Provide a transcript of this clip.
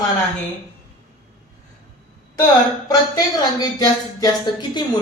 आहे, तर प्रत्येक रांगेत जास्तीत जास्त किती मुले?